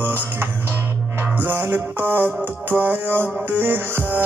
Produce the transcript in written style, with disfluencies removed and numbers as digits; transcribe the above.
Залипают под твое дыхание.